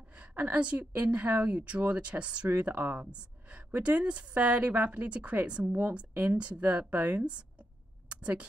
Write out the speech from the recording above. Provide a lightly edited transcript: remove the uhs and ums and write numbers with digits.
And as you inhale, you draw the chest through the arms. We're doing this fairly rapidly to create some warmth into the bones. So